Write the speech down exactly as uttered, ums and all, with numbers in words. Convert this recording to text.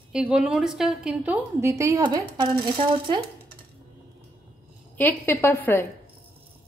এই গোলমরিচটা কিন্তু দিতেই হবে, কারণ এটা হচ্ছে egg pepper fry.